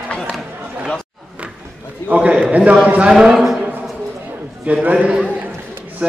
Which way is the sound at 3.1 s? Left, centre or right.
Centre.